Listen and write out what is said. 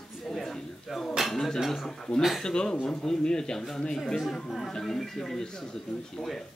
几公顷呢？我们整个我们这个我们没有讲到那一边呢，我们讲我们这边有40公顷。